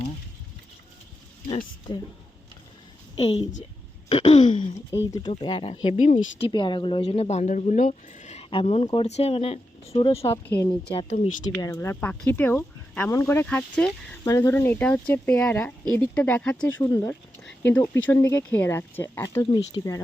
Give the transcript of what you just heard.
আস্তে। এই যে এই দুটো পেয়ারা, হেভি মিষ্টি পেয়ারাগুলো, ওই জন্য বান্দরগুলো এমন করছে, মানে সুরো সব খেয়ে নিচ্ছে, এত মিষ্টি পেয়ারাগুলো। আর পাখিতেও এমন করে খাচ্ছে, মানে ধরুন এটা হচ্ছে পেয়ারা, এদিকটা দেখাচ্ছে সুন্দর, কিন্তু পিছন দিকে খেয়ে রাখছে, এত মিষ্টি পেয়ারা।